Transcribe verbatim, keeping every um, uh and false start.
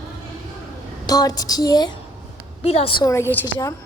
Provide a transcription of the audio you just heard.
Part ikiye biraz sonra geçeceğim.